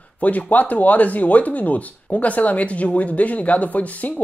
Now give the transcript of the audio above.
foi de 4 horas e 8 minutos. Com cancelamento de ruído desligado foi de 5